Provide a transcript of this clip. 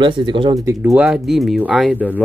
12.0.2 di MIUI download.